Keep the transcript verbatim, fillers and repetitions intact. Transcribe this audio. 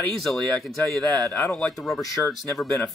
Easily, I can tell you that. I don't like the rubber shirts, never been a